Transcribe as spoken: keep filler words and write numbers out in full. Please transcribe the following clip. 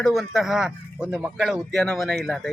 ಆಡುವಂತಹ ಒಂದು ಮಕ್ಕಳ ಉದ್ಯಾನವನ ಇಲ್ಲ.